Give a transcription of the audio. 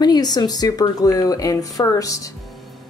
I'm going to use some super glue and first